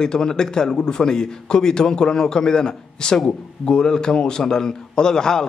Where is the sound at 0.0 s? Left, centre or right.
Centre.